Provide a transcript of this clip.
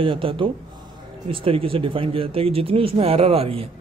जाता है तो इस तरीके से डिफाइन किया जाता है कि जितनी उसमें एरर आ रही है।